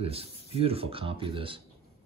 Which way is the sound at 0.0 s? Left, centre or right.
Right.